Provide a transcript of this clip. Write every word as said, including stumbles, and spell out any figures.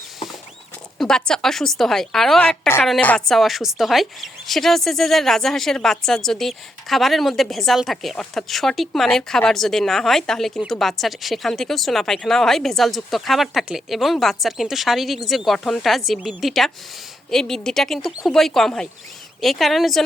বাচ্চা অসুস্থ হয়। আরও একটা কারণে বাচ্চা অসুস্থ হয়, সেটা হচ্ছে যে রাজাহাঁসের বাচ্চার যদি খাবারের মধ্যে ভেজাল থাকে, অর্থাৎ সঠিক মানের খাবার যদি না হয়, তাহলে কিন্তু বাচ্চার সেখান থেকেও চুনা পায়খানা হয় ভেজালযুক্ত খাবার থাকলে, এবং বাচ্চার কিন্তু শারীরিক যে গঠনটা, যে বৃদ্ধিটা, এই বৃদ্ধিটা কিন্তু খুবই কম হয়। এই কারণের জন্য।